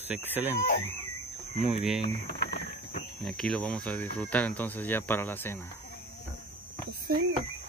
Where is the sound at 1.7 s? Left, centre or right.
Centre.